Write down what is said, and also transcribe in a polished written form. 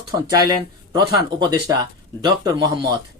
চাইলেন প্রধান উপদেষ্টা ডক্টর মোহাম্মদ।